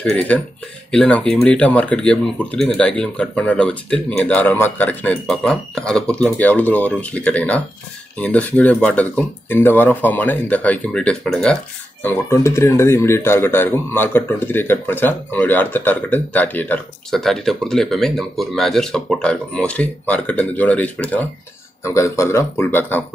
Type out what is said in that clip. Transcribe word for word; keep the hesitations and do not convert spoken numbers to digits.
Reason இல்லை நமக்கு இமீடியட்டாக மார்க்கெட் கேப்னு கொடுத்துட்டு இந்த டயக்ராம் கட் பண்ணுற பட்சத்தில் நீங்கள் தாராளமாக கரெக்ஷன் எதிர்பார்க்கலாம். அதை பொறுத்து நமக்கு எவ்வளோ தூரம் வரும்னு சொல்லி கேட்டிங்கன்னா, நீங்கள் இந்த ஃபிங்கருடைய பாட்டத்துக்கும் இந்த வாரம் ஃபார்ம் ஆன இந்த ஹைக்கும் ரீடெஸ்ட் பண்ணுங்க. நமக்கு டுவெண்ட்டி த்ரீன்றது இமீடியட் டார்கெட்டாக இருக்கும். Market twenty three cut பண்ணிச்சுன்னா நம்மளுடைய அடுத்த டார்கெட்டு தேர்ட்டி எயிட்டாக இருக்கும். ஸோ தேர்ட்டி எயிட்டை பொறுத்தல எப்பவுமே நமக்கு ஒரு மேஜர் சப்போர்ட்டாக இருக்கும். மோஸ்ட்லி மார்க்கெட் இந்த ஜோனை ரீச் பண்ணிச்சுன்னா நமக்கு அது ஃபர்தராக புல் பேக் தான்.